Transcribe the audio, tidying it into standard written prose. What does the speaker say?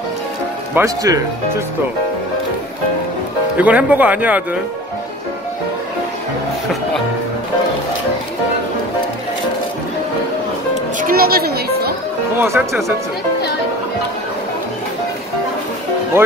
맛있지? Twister. 이건 햄버거 아니야, 아들. 치킨 너겟은 왜 있어? 세트야, 세트. 세트야, 이렇게.